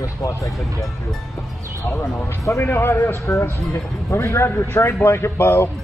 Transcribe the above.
Spots I couldn't get to. I'll run over. Let me know how it is, Chris. Let me grab your trade blanket, Bo.